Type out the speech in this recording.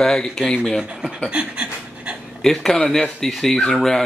Bag it came in. It's kind of nesty season around